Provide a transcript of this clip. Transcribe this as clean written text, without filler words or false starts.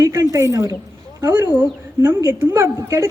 ಶ್ರೀಕಂಠಯ್ಯನವರು. ಅವರು ನಮಗೆ ತುಂಬ ಕೆಟ್ಟ.